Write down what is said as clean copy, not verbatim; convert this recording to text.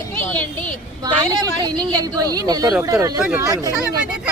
ఇయ్యండి. వాళ్ళకి ట్రైనింగ్ అయిపోయి ఒక్కరు ఒక్కరు ఒక్కరు చెప్పండి.